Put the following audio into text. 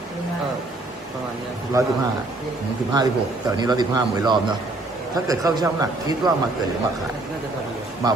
ก็ประมาณเนี้ย 115 15 16แต่วันนี้115มวยรอบเนาะถ้าเกิดเข้าชั่งน้ำหนักคิดว่ามาเกินหรือมาขาด น่าจะพอดีครับ มา